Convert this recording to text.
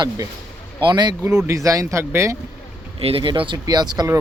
থাকবে, অনেকগুলো ডিজাইন থাকবে। এই দেখে এটা হচ্ছে পেঁয়াজ কালার।